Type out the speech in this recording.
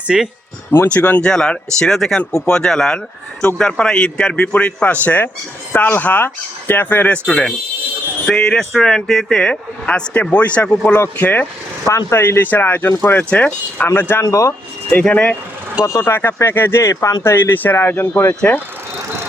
মুন্সিগঞ্জ জেলার সিরাজদিখান উপজেলার চোকদারপাড়া ঈদগার বিপরীত পাশে তালহা ক্যাফে রেস্টুরেন্ট। তো এই রেস্টুরেন্টটিতে আজকে বৈশাখ উপলক্ষে পান্তা ইলিশের আয়োজন করেছে। আমরা জানবো এখানে কত টাকা প্যাকেজে এই পান্তা ইলিশের আয়োজন করেছে।